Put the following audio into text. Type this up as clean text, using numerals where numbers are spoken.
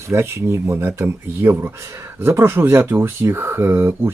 Присвячені монетам євро. Запрошую взяти усіх.